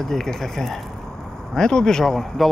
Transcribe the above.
Злодейка какая. А это убежала. Дала.